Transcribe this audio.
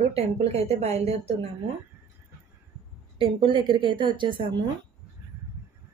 టెంపుల్కి అయితే బయలుదేరుతున్నాము. టెంపుల్ దగ్గరికి అయితే వచ్చేసాము.